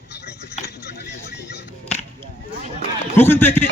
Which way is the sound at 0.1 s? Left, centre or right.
Left.